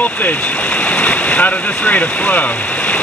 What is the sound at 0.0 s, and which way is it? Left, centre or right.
Speech, left.